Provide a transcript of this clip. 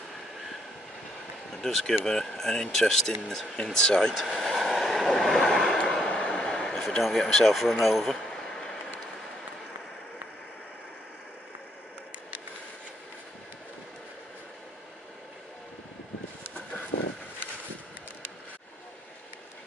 It does give an interesting insight if I don't get myself run over.